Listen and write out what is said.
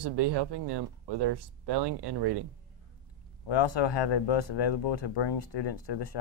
Would be helping them with their spelling and reading. We also have a bus available to bring students to the